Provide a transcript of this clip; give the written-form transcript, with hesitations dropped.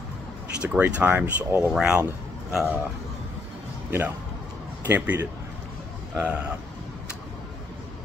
Just a great times all around. You know, can't beat it.